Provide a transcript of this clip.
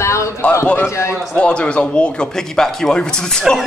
What I'll do is I'll walk your piggyback you over to the toilet.